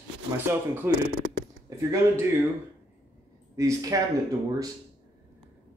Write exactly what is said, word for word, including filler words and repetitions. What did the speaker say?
Myself included, if you're gonna do these cabinet doors,